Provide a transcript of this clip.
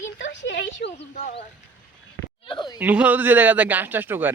কিন্তু সেই সুন্দর। নুহা যে দেখা যায় গাছ টাস করে।